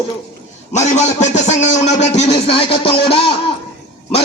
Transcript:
మరి వాళ్ళ పెద్ద సంఘంగా ఉన్నటువంటి టీపీసీ నాయకత్వం కూడా మరి.